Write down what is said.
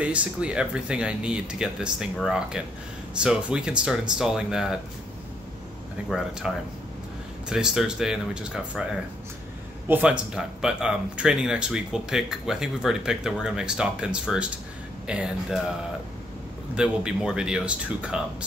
Basically everything I need to get this thing rocking. So if we can start installing that, I think we're out of time. Today's Thursday, and then we just got Friday. We'll find some time. But training next week, we'll pick, I think we've already picked that we're going to make stop pins first, and there will be more videos to come.